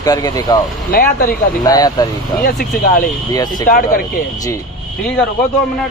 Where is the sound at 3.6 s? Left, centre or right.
Left.